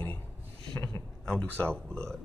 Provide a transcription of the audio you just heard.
I don't do sour blood.